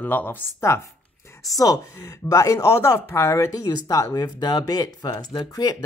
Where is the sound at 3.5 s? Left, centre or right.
Left.